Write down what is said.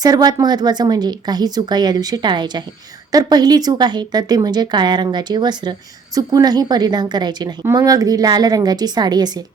सर्वात महत्त्वाचं म्हणजे काही चुका या दिवशी टाळायच्या आहे. तर पहिली चूक आहे तर ते म्हणजे काळ्या रंगाचे वस्त्र चुकूनही परिधान करायचे नाही. मग अगदी लाल रंगाची साडी असेल.